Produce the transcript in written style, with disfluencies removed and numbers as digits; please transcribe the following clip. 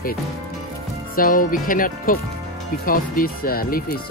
It. So we cannot cook because this leaf is